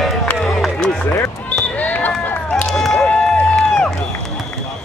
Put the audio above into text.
He was there.